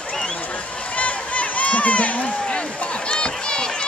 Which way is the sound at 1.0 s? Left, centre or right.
Left.